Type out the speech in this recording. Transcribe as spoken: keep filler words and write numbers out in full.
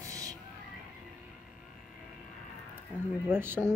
As minhas são.